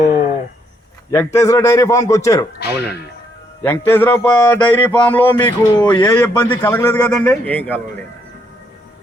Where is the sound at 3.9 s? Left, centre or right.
Centre.